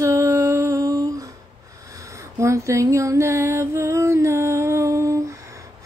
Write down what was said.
So, one thing you'll never know.